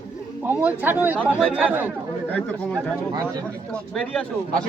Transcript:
কমল ছাড়ুই, কমল ছাড়ুই। বেরিয়ে আসো।